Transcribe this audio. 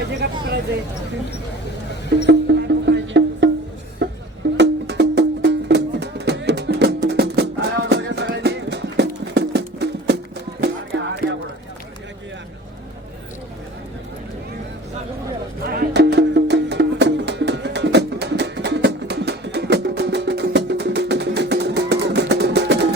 टाळ्या वाजवायच्या सगळ्यांनी. हार घ्या, हार घ्या पुढं.